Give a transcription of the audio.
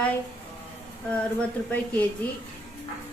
60 ರೂಪಾಯಿ ಕೆಜಿ.